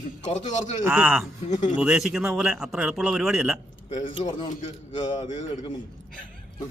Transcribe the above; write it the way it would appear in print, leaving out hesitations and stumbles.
കുറച്ച് കുറച്ച്. ആ, നിങ്ങൾ ഉദ്ദേശിക്കുന്ന പോലെ അത്ര എളുപ്പമുള്ള പരിപാടിയല്ല. തേജസ് പറഞ്ഞു നമുക്ക് അധികം എടുക്കണം.